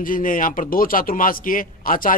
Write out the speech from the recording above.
जी ने यहाँ पर 2 चातुर्मास किए। आचार्य।